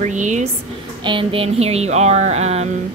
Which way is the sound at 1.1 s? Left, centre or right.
Right.